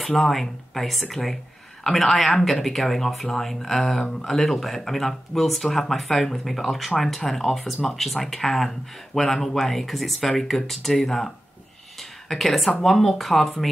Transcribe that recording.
Offline, basically. I mean, I am going to be going offline a little bit. I mean, I will still have my phone with me, but I'll try and turn it off as much as I can when I'm away, because it's very good to do that. Okay, let's have one more card for me.